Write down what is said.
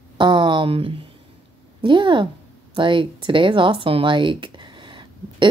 Yeah, like today is awesome. Like,